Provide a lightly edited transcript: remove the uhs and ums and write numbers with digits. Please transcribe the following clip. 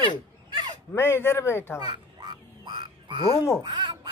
मैं इधर बैठा हूँ, घूमो।